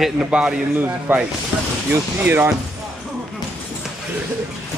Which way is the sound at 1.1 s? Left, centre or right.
Right.